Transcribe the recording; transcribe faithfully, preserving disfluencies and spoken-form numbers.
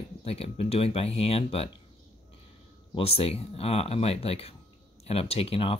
Like I've been doing by hand, but we'll see. Uh, I might like end up taking off.